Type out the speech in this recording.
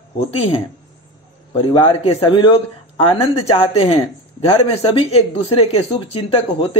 होती हैं। परिवार के सभी लोग आनंद चाहते हैं। घर में सभी एक दूसरे के शुभ चिंतक होते।